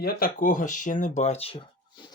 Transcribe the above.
Я такого ще не бачив.